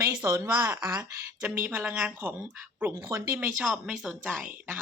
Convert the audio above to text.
ไม่สนว่าจะมีพลังงานของกลุ่มคนที่ไม่ชอบไม่สนใจนะคะ